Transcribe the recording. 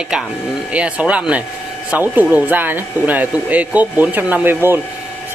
Cảm E65 này, 6 tụ đầu ra nhé. Tụ này là tụ Ecop 450V.